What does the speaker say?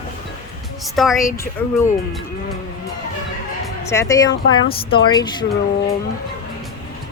Storage room. So, ito yung parang storage room.